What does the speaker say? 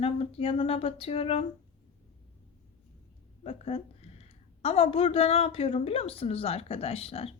Yanına batıyorum. Bakın. Ama burada ne yapıyorum biliyor musunuz arkadaşlar?